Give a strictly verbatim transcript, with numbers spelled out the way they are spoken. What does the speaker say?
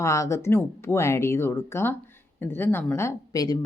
പാകത്തിന് ഉപ്പും ആഡ് ചെയ്ത് കൊടുക്കുക. എന്നിട്ട് നമ്മൾ പെരും.